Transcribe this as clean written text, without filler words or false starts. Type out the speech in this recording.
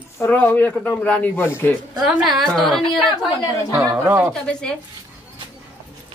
रहो एकदम रानी बन के। तो हम ना तोरा नियर। हाँ, रहो। तबे से।